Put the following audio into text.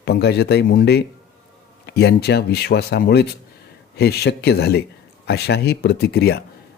पंकजाताई मुंडे यांच्या विश्वासामुळेच हे शक्य झाले, अशाही प्रतिक्रिया.